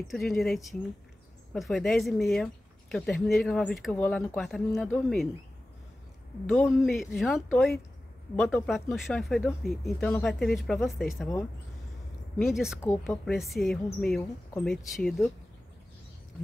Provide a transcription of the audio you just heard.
Tudinho direitinho. Quando foi 10:30, que eu terminei de gravar o vídeo, que eu vou lá no quarto, a menina dormindo. Dormi, jantou e botou o prato no chão e foi dormir. Então não vai ter vídeo pra vocês, tá bom? Me desculpa por esse erro meu cometido.